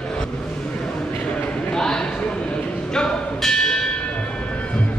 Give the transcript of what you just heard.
Jump.